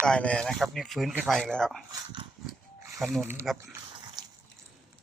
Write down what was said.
ตายเลยนะครับ นี่ฟื้นขึ้นมาอีกแล้ว ขนุนครับ